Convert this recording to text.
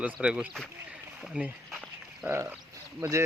साऱ्या गोष्टी आणि म्हणजे.